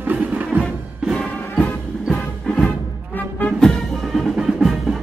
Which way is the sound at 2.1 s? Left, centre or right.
Centre.